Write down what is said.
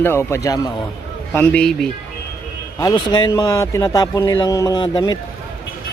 Oh, pajama oh. Pang baby. Halos ngayon mga tinatapon nilang mga damit.